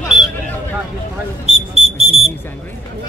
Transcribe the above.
I think he's angry.